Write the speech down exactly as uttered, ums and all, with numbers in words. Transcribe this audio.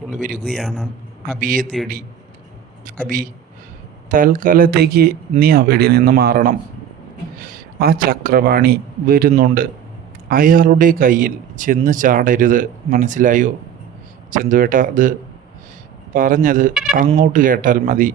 വരികയാണ് അബിയെ തേടി. അബി, തൽക്കാലത്തേക്ക് നീ അവിടെ നിന്ന് മാറണം. ആ ചക്രപാണി വരുന്നുണ്ട്. അയാളുടെ കയ്യിൽ ചെന്ന് ചാടരുത്, മനസ്സിലായോ? ചന്തുവേട്ട അത് പറഞ്ഞത് അങ്ങോട്ട് കേട്ടാൽ മതി.